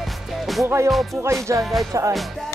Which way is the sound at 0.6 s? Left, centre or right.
Right.